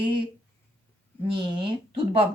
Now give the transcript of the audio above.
Ні, тут бабуся.